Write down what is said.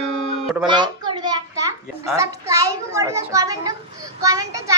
ছোটবেলা লাইক করবে একটা, সাবস্ক্রাইব করবে, কমেন্টে।